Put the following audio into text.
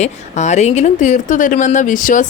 ആരെങ്കിലും തീർത്തു തരുമെന്ന വിശ്വാസം.